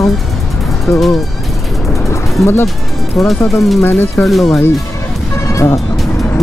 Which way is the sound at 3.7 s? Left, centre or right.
Left.